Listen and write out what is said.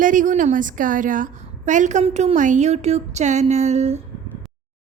ಎಲ್ಲರಿಗೂ ನಮಸ್ಕಾರ. Welcome to my YouTube channel.